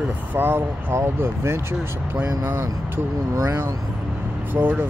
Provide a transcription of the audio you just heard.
To follow all the adventures. I plan on tooling around Florida.